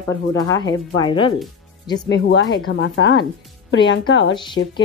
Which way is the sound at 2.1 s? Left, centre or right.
Left.